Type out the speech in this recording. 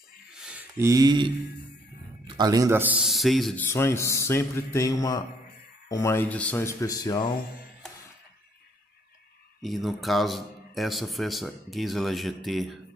E além das 6 edições, sempre tem uma edição especial. E no caso, essa foi essa Gysela GT.